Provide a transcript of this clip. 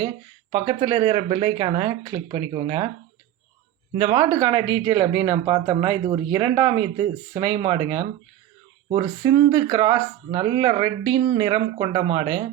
பக்கத்தில் இருக்கிற பெல் ஐக்கானை கிளிக் பண்ணிக்கோங்க. இந்த மாட்டுக்கான டீட்டெயில் அப்படின்னு நம்ம பார்த்தோம்னா, இது ஒரு இரண்டாம் ஈத்து சினை மாடுங்க. ஒரு சிந்து கிராஸ், நல்ல ரெட்டின் நிறம் கொண்ட மாடு.